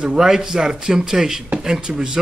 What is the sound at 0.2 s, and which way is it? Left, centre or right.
Speech, centre.